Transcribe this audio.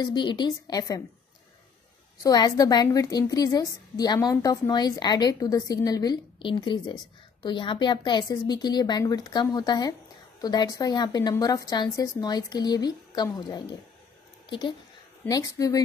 It is FM. So as the bandwidth increases, the amount of noise added to the signal will increases. तो यहाँ पे आपका SSB के लिए bandwidth कम होता है, तो that's why यहाँ पे number of chances noise के लिए भी कम हो जाएंगे। ठीक है, next we will